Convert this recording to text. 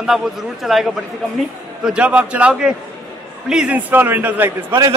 बंदा वो जरूर चलाएगा बड़ी सी कंपनी। तो जब आप चलाओगे please install windows like this. बड़े।